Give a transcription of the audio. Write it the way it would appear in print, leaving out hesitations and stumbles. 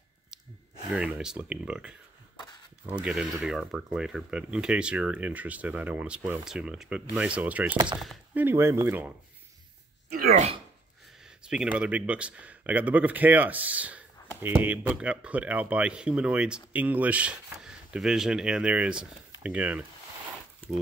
Very nice looking book. I'll get into the artwork later, but in case you're interested, I don't want to spoil too much, but nice illustrations. Anyway, moving along. Ugh. Speaking of other big books, I got the Book of Chaos, a book put out by Humanoids English Division, and there is, again,